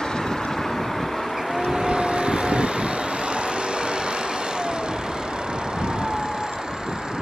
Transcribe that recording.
(no speech)